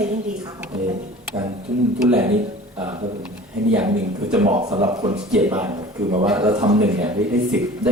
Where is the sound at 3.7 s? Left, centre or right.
Centre.